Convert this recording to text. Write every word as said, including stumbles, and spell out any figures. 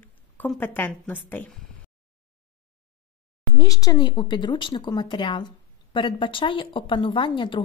компетентностей. Вміщений у підручнику матеріал передбачає опанування.